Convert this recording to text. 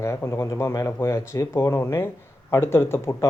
கொஞ்சம் கொஞ்சமாக மேலே போயாச்சு. போன உடனே அடுத்தடுத்த புட்டா.